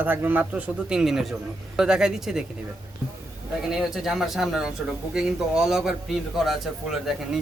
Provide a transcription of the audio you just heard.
থাকবে মাত্র শুধু 3 দিনের জন্য। তো দেখাই দিচ্ছি, দেখে নেবেন। দেখেন এই হচ্ছে জামার সামনের অংশটা, বুকে কিন্তু all over print করা আছে ফুলের। দেখেন।